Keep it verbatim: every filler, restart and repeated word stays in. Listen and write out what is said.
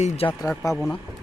যাত্রা আর পাবো না।